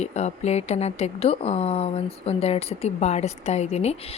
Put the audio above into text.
ಪ್ಲೇಟನ್ನು ತೆಗೆದು ಒಂದೆರಡು ಸತಿ ಬಾಡಿಸ್ತಾ ಇದ್ದೀನಿ.